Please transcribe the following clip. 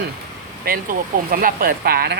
เป็นตัวปุ่มสำหรับเปิดฝานะ